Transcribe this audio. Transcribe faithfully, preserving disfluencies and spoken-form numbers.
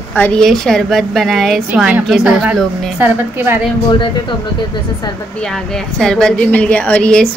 और ये शरबत बनाए स्वान के दोस्त लोग ने। शरबत के बारे में बोल रहे थे तो हम लोग के जैसे शरबत भी आ गया, शरबत भी मिल गया। और ये।